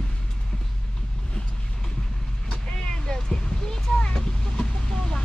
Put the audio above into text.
And that's it. Can you tell Abby to put the